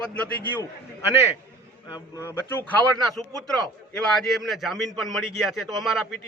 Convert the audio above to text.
નથી ગયું અને બચુ ખાવડના સુપુત્ર એવા આજે એમને જામીન પણ મળી ગયા છે. તો અમારા પીટી.